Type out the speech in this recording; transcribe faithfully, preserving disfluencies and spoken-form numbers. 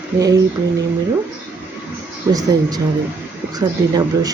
అయిపోయినాయి, మీరు విస్తరించాలి. ఒకసారి దీన్ని అబ్జర్వ్.